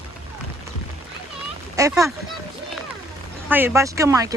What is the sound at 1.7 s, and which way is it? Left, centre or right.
Speech, centre.